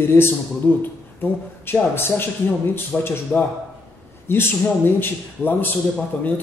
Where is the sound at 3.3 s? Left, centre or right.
Left.